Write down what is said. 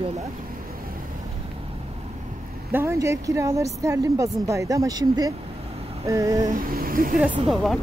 Daha önce ev kiraları sterlin bazındaydı ama şimdi Türk lirası da var.